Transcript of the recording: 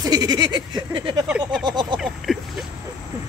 สี